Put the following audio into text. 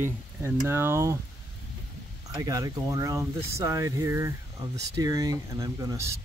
And now I got it going around this side here of the steering, and I'm gonna